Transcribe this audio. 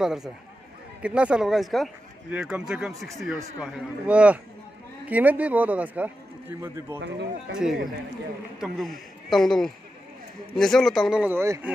Brother sir, कितना साल होगा इसका? ये कम से कम 60 इयर्स का है। वाह, कीमत भी बहुत होगा इसका। कीमत भी बहुत होगा। ठीक है। Tangdung. Tangdung. Nyising lo tangdung lo.